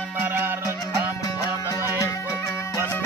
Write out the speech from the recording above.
مرا رکھا۔